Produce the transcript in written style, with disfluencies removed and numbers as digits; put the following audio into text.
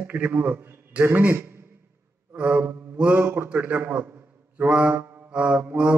किडीमुळं जमिनीत मुळं कुरतडल्यामुळं किंवा मुळं.